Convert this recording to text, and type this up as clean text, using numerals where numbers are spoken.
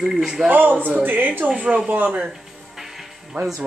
Use that. Oh, let's put the angel's robe on her. Might as well.